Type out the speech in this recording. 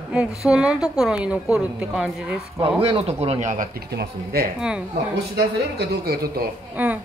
もうそのところに残るって感じですか？まあ、上のところに上がってきてますんで、まあ、押し出されるかどうかがちょっと。